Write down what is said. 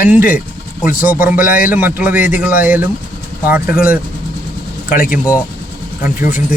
ഉത്സവപ്പറമ്പിലായാലും മറ്റുള്ള വേദികളായാലും പാട്ടുകൾ കളിക്കുമ്പോൾ കൺഫ്യൂഷൻ.